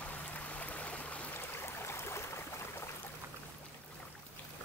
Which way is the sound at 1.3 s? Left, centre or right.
Left.